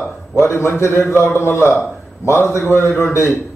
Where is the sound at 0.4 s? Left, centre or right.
Left.